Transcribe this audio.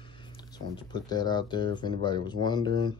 Just wanted to put that out there if anybody was wondering.